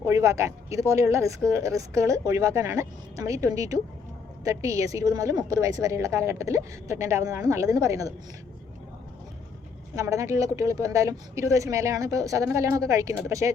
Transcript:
ഒഴിവാക്കാൻ, ഇതുപോലെയുള്ള റിസ്കുകൾ ഒഴിവാക്കാനാണ് നമ്മൾ ഈ 20 to 30 years, 20 മുതൽ 30 വയസ്സ് വരെയുള്ള കാലഘട്ടത്തിൽ പ്രഗ്നൻ്റ് ആവുന്നതാണ് നല്ലതെന്ന് പറയുന്നത്. നമ്മുടെ നാട്ടിലുള്ള കുട്ടികൾ ഇപ്പോൾ എന്തായാലും 20 വയസ്സിന് മേലെയാണ് ഇപ്പോൾ സാധാരണ കല്യാണമൊക്കെ കഴിക്കുന്നത്. പക്ഷേ